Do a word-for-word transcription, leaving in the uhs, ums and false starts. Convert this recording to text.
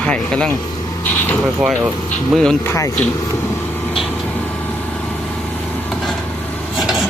ไผ่กำลัง ค่อยๆเอามือมันไพ่ขึ้น